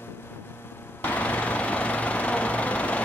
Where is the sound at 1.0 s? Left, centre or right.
Left.